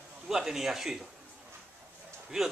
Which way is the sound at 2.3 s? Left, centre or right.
Centre.